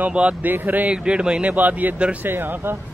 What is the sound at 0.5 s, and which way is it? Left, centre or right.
Speech, right.